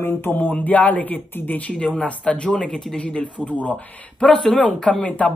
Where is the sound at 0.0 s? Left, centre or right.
Left.